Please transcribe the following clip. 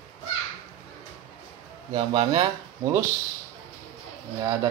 Gambarnya mulus, nggak ada.